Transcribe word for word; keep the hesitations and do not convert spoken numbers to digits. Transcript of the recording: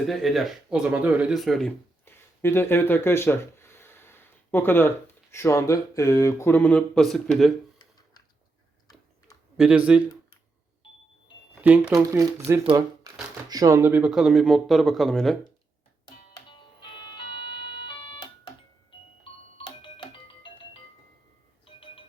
De eder. O zaman da öyle de söyleyeyim. Bir de evet arkadaşlar, bu kadar şu anda e, kurumunu basit bir de. Bir de zil. Ding dong bir zil var. Şu anda bir bakalım, bir modlara bakalım hele.